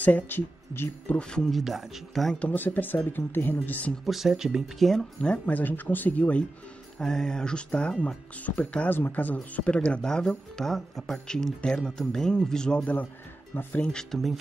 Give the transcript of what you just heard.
7 de profundidade, tá? Então você percebe que um terreno de 5 por 7 é bem pequeno, né? Mas a gente conseguiu aí ajustar uma super casa, uma casa super agradável, tá? A parte interna também, o visual dela na frente também.